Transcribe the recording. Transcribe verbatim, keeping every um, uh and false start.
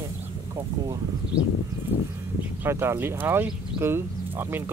ខុសគួរហើយតាលាកហើយគឺអត់មាន។